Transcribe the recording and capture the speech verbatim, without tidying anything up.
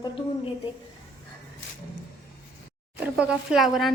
धुवून घेते. तर बघा, फ्लावर.